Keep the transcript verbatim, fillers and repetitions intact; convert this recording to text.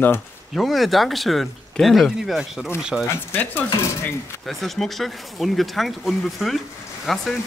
Junge, Dankeschön. Gerne. Den hängt in die Werkstatt, ohne Scheiß. Ans Bett sollst du es hängen. Da ist das Schmuckstück. Ungetankt, unbefüllt. Rasseln.